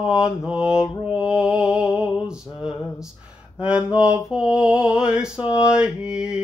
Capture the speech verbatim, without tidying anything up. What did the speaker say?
On the roses, and the voice I hear.